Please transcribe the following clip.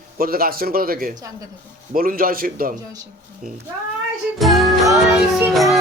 কোথা থেকে আসছেন? কোথা থেকে? চাকদা থেকে। বলুন জয় শিবধাম। জয় শিব। জয় শিব।